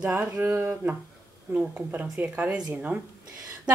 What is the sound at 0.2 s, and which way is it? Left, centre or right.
Speech, right.